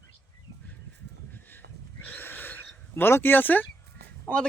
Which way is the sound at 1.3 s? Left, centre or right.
Left.